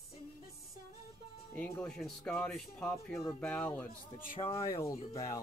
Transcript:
English and Scottish Popular Ballads, The Child Ballad.